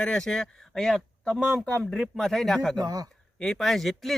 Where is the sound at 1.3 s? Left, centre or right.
Centre.